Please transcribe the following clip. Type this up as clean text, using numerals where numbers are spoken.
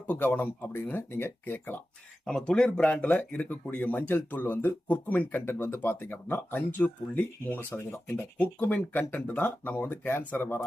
கவனம் அப்படின்னு நீங்க கேட்கலாம். நம்ம துளிர் பிராண்ட்ல இருக்கக்கூடிய மஞ்சள் தூள் வந்து குர்குமின் கண்டென்ட் வந்து பாத்தீங்க அப்படின்னா 5.3%. இந்த குர்குமின் கண்டென்ட் தான் நம்ம வந்து கேன்சர் வர.